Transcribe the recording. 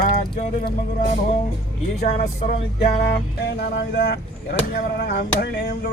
జ్యోతిర్బ్రహ్మగురాభో ఈశానః సర్వవిద్యానాం నానావిధ హిరణ్యవర్ణాం హరిణేం.